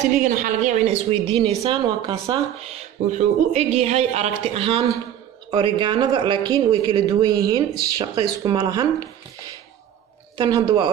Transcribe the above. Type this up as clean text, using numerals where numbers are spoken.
Parsleygan waxaa laga yaabaa inaa isweydiineysaan, waa kaasaa. Wuxuu u egyahay aragti ahaan oreganada, laakiin way kala duwan yihiin, shaqo iskuma lahan. Tan hadda waa.